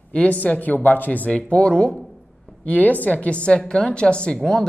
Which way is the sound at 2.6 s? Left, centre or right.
Left.